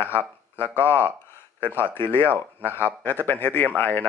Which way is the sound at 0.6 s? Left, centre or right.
Left.